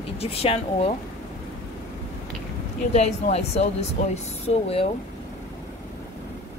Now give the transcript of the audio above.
Egyptian oil. You guys know I sell this oil so well.